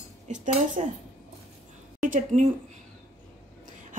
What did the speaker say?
इस तरह से चटनी।